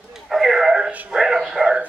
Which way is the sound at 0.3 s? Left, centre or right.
Centre.